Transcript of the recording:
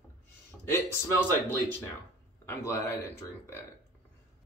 It smells like bleach now. I'm glad I didn't drink that.